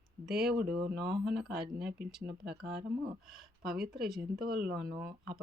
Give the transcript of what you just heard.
దేవుడు నోవహునకు ఆజ్ఞాపించిన ప్రకారము పవిత్ర జంతువులలోను.